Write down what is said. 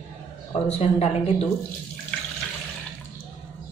और उसमें हम डालेंगे दूध।